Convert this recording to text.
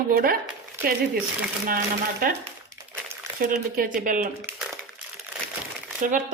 కూడా కేజీ తీసుకుంటున్నాను అన్నమాట. చూడండి, కేజీ బెల్లం. షుగర్తో.